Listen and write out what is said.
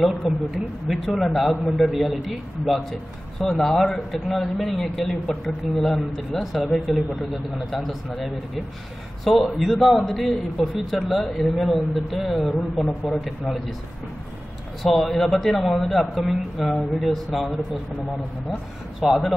Cloud computing, virtual and augmented reality, blockchain. So இந்த 6 டெக்னாலஜியுமே நீங்கள் கேள்விப்பட்டிருக்கீங்களான்னு தெரியல, சில பேர் கேள்விப்பட்டிருக்கிறதுக்கான சான்சஸ் நிறையாவே இருக்குது. ஸோ இதுதான் வந்துட்டு இப்போ ஃப்யூச்சரில் இனிமேல் வந்துட்டு ரூல் பண்ண போகிற டெக்னாலஜிஸ். ஸோ இதை பற்றி நம்ம வந்துட்டு அப்கமிங் வீடியோஸ் நான் வந்துட்டு போஸ்ட் பண்ண மாதிரி இருந்தேன்னா, ஸோ அதில்.